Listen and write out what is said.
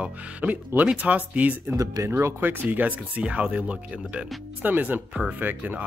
Let me toss these in the bin real quick so you guys can see how they look in the bin. This system isn't perfect, and